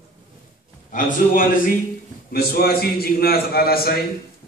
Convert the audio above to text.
ኣብዚ እዋን እዚ መስዋእቲ ጅግና ተቓላሳይ።